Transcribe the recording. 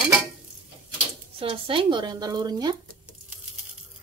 Selesai goreng telurnya.